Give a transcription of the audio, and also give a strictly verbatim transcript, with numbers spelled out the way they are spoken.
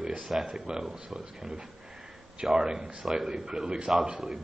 Aesthetic level, so it's kind of jarring slightly, but it looks absolutely.